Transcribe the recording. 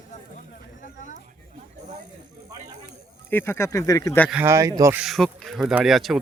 এই ফাঁকে আপনাদের একটু দেখাই দর্শক কিভাবে দাঁড়িয়ে আছে।